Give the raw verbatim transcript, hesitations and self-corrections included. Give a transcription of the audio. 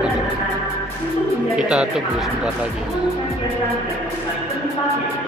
Kita tunggu sebentar lagi.